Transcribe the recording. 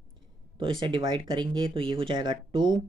तो इसे डिवाइड करेंगे तो ये हो जाएगा 2।